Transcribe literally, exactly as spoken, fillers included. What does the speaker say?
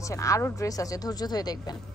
আরো ড্রেস আছে, ধৈর্য ধরে দেখবেন।